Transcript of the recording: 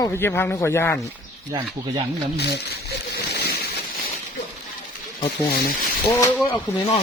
ไปเก็บผักในข่อยย่าน ย่านกูกระย่านนี่แหละมันหก เอาถุงเอานะโอ้ยโอ้ยเอาขึ้นในน้อง